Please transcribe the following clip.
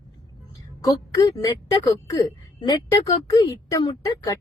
கொக்கு நெட்ட கொக்கு நெட்ட கொக்கு இட்ட முட்டை.